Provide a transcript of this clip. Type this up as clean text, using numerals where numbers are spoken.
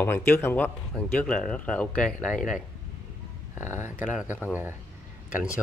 Phần trước không có, phần trước là rất là ok. Đây đây. Cái đó là cái phần cạnh.